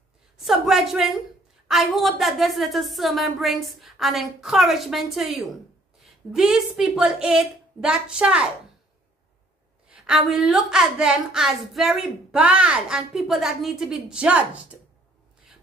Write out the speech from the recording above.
So, brethren, I hope that this little sermon brings an encouragement to you. These people ate that child. And we look at them as very bad and people that need to be judged.